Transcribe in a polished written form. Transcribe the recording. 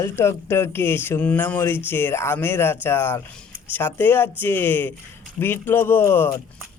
টকটকে শুকনা মরিচের আমের আচার, সাথে আছে বিট লবণ।